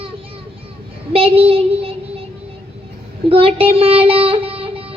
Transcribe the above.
Benin, Guatemala.